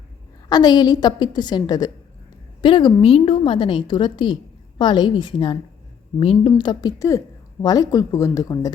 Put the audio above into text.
அந்த எலி தப்பித்து சென்றது. பிறகு மீண்டும் அதனை துரத்தி வலை வீசினான். மீண்டும் தப்பித்து வலைக்குள் புகுந்து கொண்டது.